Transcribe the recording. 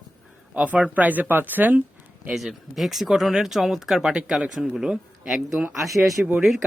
Offer প্রাইসে পাচ্ছেন এই যে ভেক্সি কটনের চমৎকার বাটিক কালেকশনগুলো, একদম 80-80 বডির।